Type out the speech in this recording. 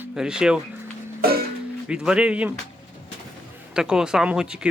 Рішив, відварив їм такого самого, тільки.